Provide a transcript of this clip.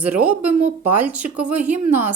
Зробимо пальчикову гімнастику.